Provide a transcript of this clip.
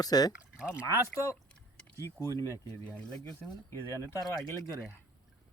করছে। হ্যাঁ, মাছ তো কি কইন মে, কেজি আনি লাগিয়েছে, মানে কেজি আনি তো আরো আগে লাগছে রে।